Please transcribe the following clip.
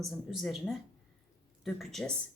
Üzerine dökeceğiz.